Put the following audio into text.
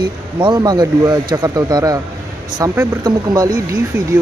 Mall Mangga 2 Jakarta Utara. Sampai bertemu kembali di video.